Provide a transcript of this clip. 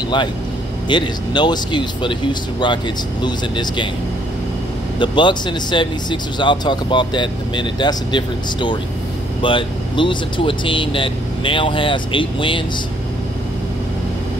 Light. It is no excuse for the Houston Rockets losing this game. The Bucks and the 76ers, I'll talk about that in a minute. That's a different story. But losing to a team that now has 8 wins,